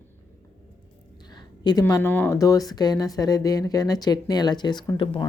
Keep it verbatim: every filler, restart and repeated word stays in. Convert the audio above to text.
ఇది మనం దోశకైనా సరే దేనికైనా చట్నీ ఇలా చేసుకుంటే బాగుంటుంది.